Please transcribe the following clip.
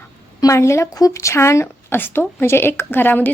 मांडलेला खूप छान असतो. म्हणजे एक घरामध्ये.